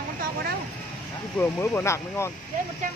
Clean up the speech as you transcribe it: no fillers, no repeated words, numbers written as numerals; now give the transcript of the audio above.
Con to có đâu. Vừa muối vừa nạc mới ngon. Đây 100.